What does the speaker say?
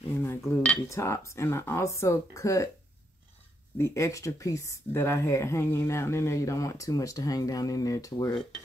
And I glued the tops, and I also cut the extra piece that I had hanging down in there. You don't want too much to hang down in there to where